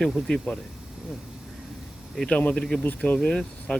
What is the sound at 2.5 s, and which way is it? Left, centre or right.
Speech, centre.